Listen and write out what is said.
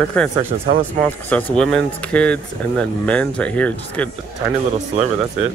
Their clearance section is hella small. So it's women's, kids, and then men's right here. Just get a tiny little sliver, that's it.